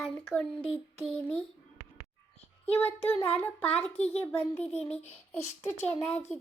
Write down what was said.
ಅಂದ್ಕೊಂಡಿದ್ದೀನಿ. ಇವತ್ತು ನಾನು ಪಾರ್ಕಿಗೆ ಬಂದಿದ್ದೀನಿ. ಎಷ್ಟು ಚೆನ್ನಾಗಿದೆ.